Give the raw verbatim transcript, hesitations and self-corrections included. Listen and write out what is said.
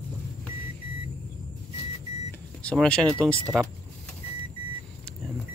So meron siya nitong strap. Yan.